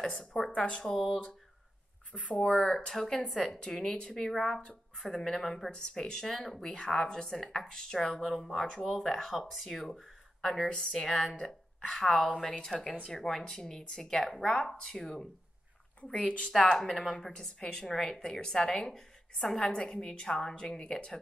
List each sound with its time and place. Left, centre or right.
0.0 s a woman's voice: centre
0.7 s a woman's voice: centre
0.9 s a woman's voice: centre
2.3 s a woman's voice: centre
8.6 s a woman's voice: centre
11.3 s speech: centre
11.9 s a woman's voice: centre
16.0 s a woman's voice: left
16.7 s a woman's voice: centre